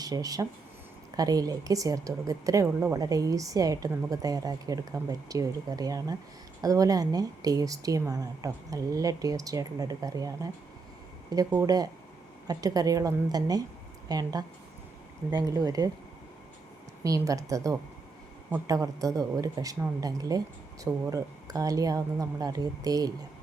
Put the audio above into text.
ശേഷം കറിയിലേക്ക് ചേർത്ത് കൊടുക്കുക. ഇത്രയേ ഉള്ളൂ. വളരെ ഈസി ആയിട്ട് നമുക്ക് തയ്യാറാക്കിയെടുക്കാൻ പറ്റിയ ഒരു കറിയാണ്. അതുപോലെ തന്നെ ടേസ്റ്റിയുമാണ് കേട്ടോ. നല്ല ടേസ്റ്റി ആയിട്ടുള്ളൊരു കറിയാണ്. ഇതിന്റെ കൂടെ മറ്റു കറികളൊന്നും തന്നെ വേണ്ട. എന്തെങ്കിലും ഒരു മീൻ വറുത്തതോ മുട്ട വറുത്തതോ ഒരു കഷ്ണം ഉണ്ടെങ്കിൽ ചോറ് കാലിയാവുന്നത് നമ്മളറിയത്തേയില്ല.